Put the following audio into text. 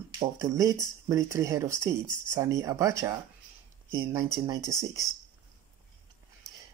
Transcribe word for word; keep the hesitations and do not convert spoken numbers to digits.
Of the late military head of state Sani Abacha in nineteen ninety-six.